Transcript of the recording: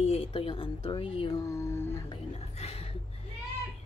Ito yung anthurium. Ano ba yun?